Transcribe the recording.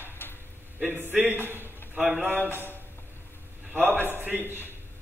In seed time learns, harvest teach.